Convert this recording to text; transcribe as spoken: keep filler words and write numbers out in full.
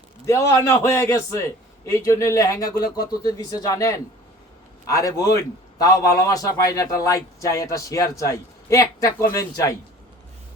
দেওয়ানা হয়ে গেছে। এই জন্য লেহেঙ্গাগুলো কততে দিছে জানেন? আরে বোন, তাও ভালোবাসা পাই না, একটা লাইক চাই, একটা শেয়ার চাই, একটা কমেন্ট চাই।